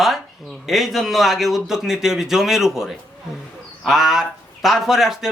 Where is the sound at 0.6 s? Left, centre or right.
Centre.